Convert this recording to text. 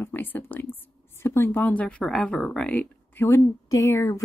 Of my siblings. Sibling bonds are forever, right? They wouldn't dare.